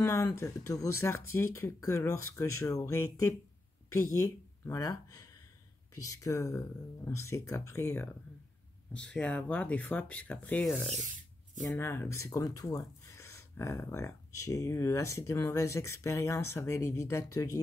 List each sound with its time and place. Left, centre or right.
0.0 s speech: left
8.9 s speech: centre
11.7 s speech: left
12.3 s speech: left